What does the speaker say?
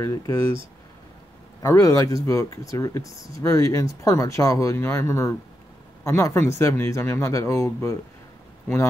Because I really like this book. It's very, and it's part of my childhood. You know, I remember, I'm not from the 70s. I mean, I'm not that old, but when